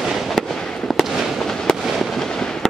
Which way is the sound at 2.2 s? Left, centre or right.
Centre.